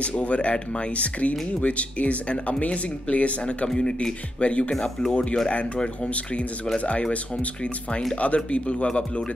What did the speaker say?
Over at MyScreeny, which is an amazing place and a community where you can upload your Android home screens as well as iOS home screens, find other people who have uploaded